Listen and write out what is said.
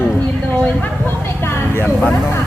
ทีมโดยท่านผู้อำนวยการ โรงเรียนบ้านหนอง